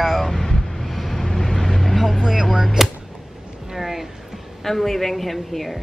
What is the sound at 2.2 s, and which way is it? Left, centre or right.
Speech, centre.